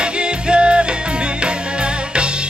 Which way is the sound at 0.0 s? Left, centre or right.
Right.